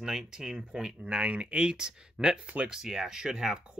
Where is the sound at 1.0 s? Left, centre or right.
Right.